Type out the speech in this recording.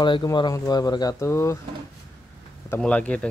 Assalamualaikum warahmatullahi wabarakatuh. Ketemu lagi.